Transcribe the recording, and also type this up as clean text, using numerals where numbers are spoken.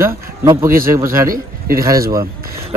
नपुगिसके पछाडि रिट खारेज भयो।